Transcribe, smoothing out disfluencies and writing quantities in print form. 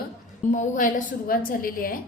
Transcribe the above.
मऊ व्हायला सुरुवात झालेली आहे.